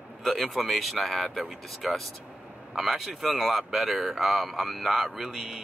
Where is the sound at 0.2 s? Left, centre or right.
Centre.